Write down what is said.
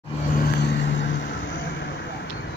(no speech)